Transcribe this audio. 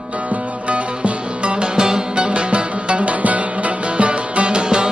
(no speech)